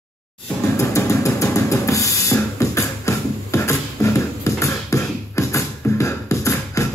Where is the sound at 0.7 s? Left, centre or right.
Left.